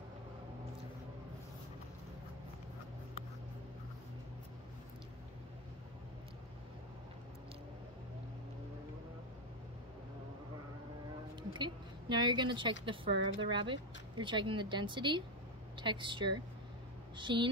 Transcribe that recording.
Okay, now you're going to check the fur of the rabbit. You're checking the density, texture, sheen,